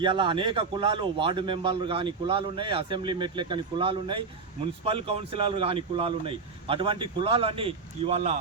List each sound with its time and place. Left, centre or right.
0.0 s a man's voice: centre